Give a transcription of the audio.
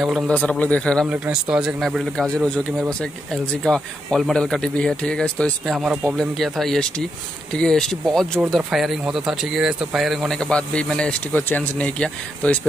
बोल रहा सर, आप लोग देख रहे हैं राम इलेक्ट्रॉनिक्स। तो आज एक नया वीडियो लेकर हाजिर हो, जो कि मेरे पास एक LG का ऑल मॉडल का टीवी है, ठीक है गाइस। तो इसमें हमारा प्रॉब्लम किया था EST, ठीक है। EST बहुत जोरदार फायरिंग होता था, ठीक है गाइस। तो फायरिंग होने के बाद भी मैंने EST को चेंज नहीं किया, तो इस पर।